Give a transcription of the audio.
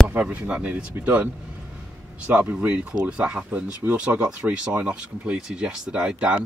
Off everything that needed to be done. So that'll be really cool if that happens. We also got 3 sign-offs completed yesterday. Dan,